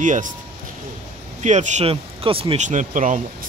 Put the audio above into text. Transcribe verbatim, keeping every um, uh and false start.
Jest pierwszy kosmiczny prom.